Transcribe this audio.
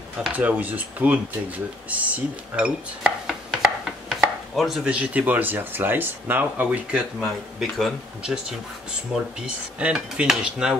After, with a spoon, take the seed out. All the vegetables are sliced. Now I will cut my bacon just in small piece and finish. Now.